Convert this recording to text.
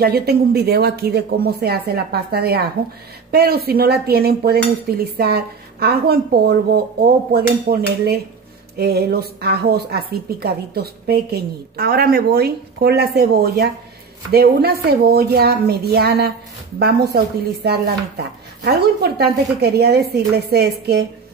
Ya yo tengo un video aquí de cómo se hace la pasta de ajo, pero si no la tienen pueden utilizar ajo en polvo o pueden ponerle los ajos así picaditos pequeñitos. Ahora me voy con la cebolla. De una cebolla mediana vamos a utilizar la mitad. Algo importante que quería decirles es que